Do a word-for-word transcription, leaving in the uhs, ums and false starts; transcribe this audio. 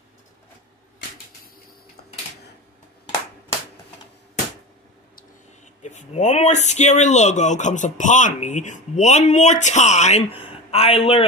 If one more scary logo comes upon me one more time, I literally.